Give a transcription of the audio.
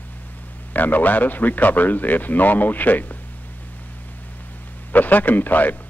and the lattice recovers its normal shape. The second type